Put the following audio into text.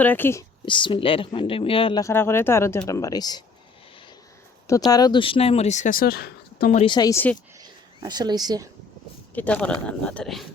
রাখি। বিসমিল্লাহির রহমানির রহিম। ইয়া আল্লাহ, খাড়া করে তো আরো দেখলাম বাড়াইছে। তো তারও দোষ নাই মরিচ গাছর, তো মরিচ আইছে আসলে আইছে, কিতা করা যান না তারে।